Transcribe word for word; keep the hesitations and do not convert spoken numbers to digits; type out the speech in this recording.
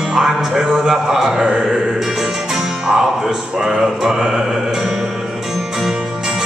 Unto the heart of this world.